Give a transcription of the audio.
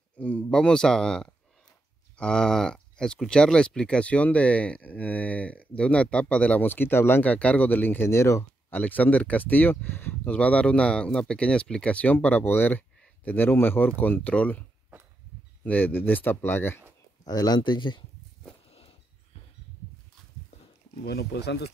Vamos a escuchar la explicación de una etapa de la mosquita blanca a cargo del ingeniero Alexander Castillo. Nos va a dar una pequeña explicación para poder tener un mejor control de esta plaga. Adelante, Inge. Bueno, pues antes